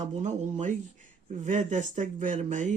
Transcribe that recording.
Abone olmayı ve destek vermeyi.